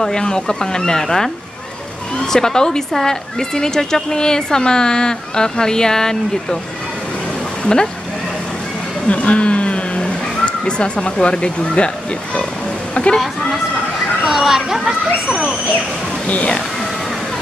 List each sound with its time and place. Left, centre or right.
0.0 s speech: centre
2.3 s speech: centre
7.6 s speech: centre
9.0 s speech: left
13.0 s speech: left
14.2 s speech: centre
16.3 s speech: left